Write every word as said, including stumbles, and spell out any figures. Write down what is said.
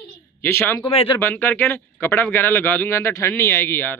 ये शाम को मैं इधर बंद करके ना कपड़ा वगैरह लगा दूंगा, अंदर ठंड नहीं आएगी यार।